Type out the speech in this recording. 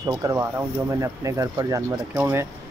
Show करवा रहा हूँ जो मैंने अपने घर पर जानवर रखे हुए हैं।